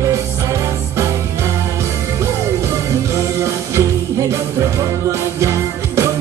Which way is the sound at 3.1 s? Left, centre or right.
Right.